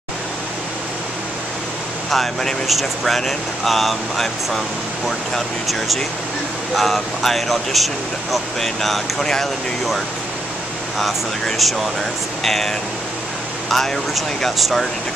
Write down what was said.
Hi, my name is Jeff Brannon. I'm from Bordentown, New Jersey. I had auditioned up in Coney Island, New York for The Greatest Show on Earth, and I originally got started into